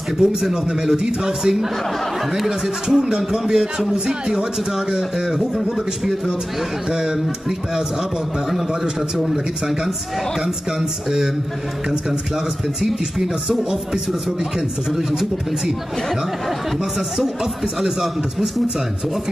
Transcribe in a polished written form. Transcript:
Gebumse noch eine Melodie drauf singen. Und wenn wir das jetzt tun, dann kommen wir zur Musik, die heutzutage hoch und runter gespielt wird. Nicht bei RSA, aber bei anderen Radiostationen. Da gibt es ein ganz, ganz, ganz, ganz, ganz klares Prinzip. Die spielen das so oft, bis du das wirklich kennst. Das ist natürlich ein super Prinzip. Ja? Du machst das so oft, bis alle sagen, das muss gut sein. So oft.